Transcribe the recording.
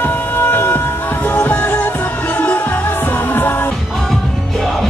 I throw my hands up in the air sometimes.